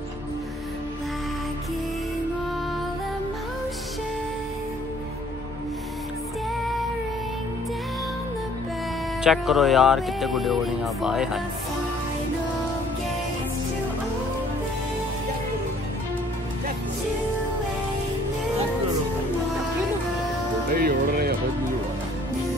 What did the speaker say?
Lacking all emotion, staring down the barrel. Check करो यार कितने गुड्डे उड़े यहाँ, हाय हाय। Final gates to open to a new tomorrow. गुड्डे ही उड़ रहे हैं, खुद नहीं उड़ रहा।